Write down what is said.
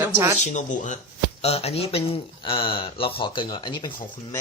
ชัด ชิโนบุฮะ เอออันนี้เป็นเราขอเกริ่นก่อน อันนี้เป็นของคุณแม่